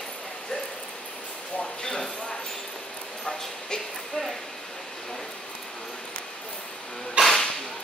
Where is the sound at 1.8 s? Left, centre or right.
Left.